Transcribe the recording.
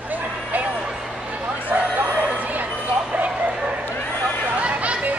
Ê ơi,